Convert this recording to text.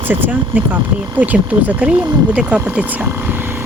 Ця не капає. Потім ту закриємо, буде капати ця.